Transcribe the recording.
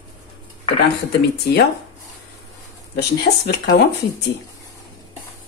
دابا نخدم يديا باش نحس بالقوام في يدي.